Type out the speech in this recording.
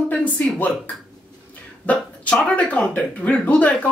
Accountancy work. The chartered accountant will do the